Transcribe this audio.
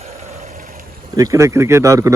ఇక్కడ క్రికెట్ ఆడుకునే.